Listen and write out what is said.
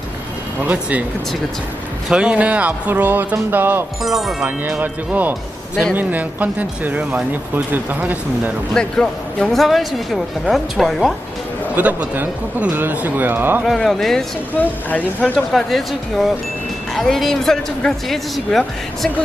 그치. 그치. 저희는 앞으로 좀 더 콜라보를 많이 해가지고 재밌는 컨텐츠를 많이 보여드리도록 하겠습니다, 여러분. 네, 그럼 영상을 재밌게 보셨다면 좋아요와 구독 버튼 꾹꾹 눌러주시고요. 그러면은 신쿡 알림 설정까지 해주고요. 알림 설정까지 해주시고요. 신쿡.